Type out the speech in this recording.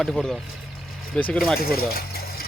মাটি ফোড় দাও, বেশি করে মাটি ফোড় দাও।